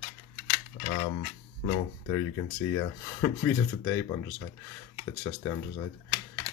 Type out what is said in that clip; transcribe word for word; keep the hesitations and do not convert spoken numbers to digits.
Um, no, there you can see a bit of the tape underside. That's just the underside.